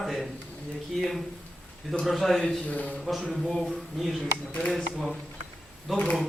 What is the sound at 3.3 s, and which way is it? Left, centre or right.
Speech, centre.